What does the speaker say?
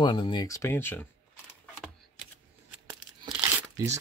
One in the expansion. These